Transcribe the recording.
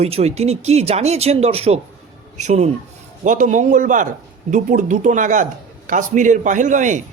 হইচই। তিনি কি জানিয়েছেন দর্শক শুনুন। গত মঙ্গলবার দুপুর 2টো নাগাদ কাশ্মীরের পাহেলগাঁওয়ে